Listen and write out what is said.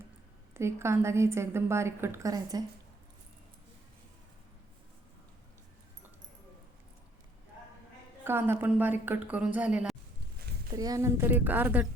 तर एक कांदा घ्यायचा, एकदम बारीक कट करायचा आहे. कांदा पण बारीक कट करून झालेला. तर यानंतर एक अर्धा